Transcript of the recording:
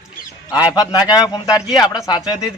આફત ના કહેવાય ફૂમતારજી, આપણે સાચવેથી.